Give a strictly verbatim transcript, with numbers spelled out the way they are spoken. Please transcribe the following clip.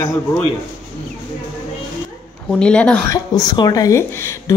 হ'ল বৰলীয়া। শুনিলে নহয়, ওচৰত আহি।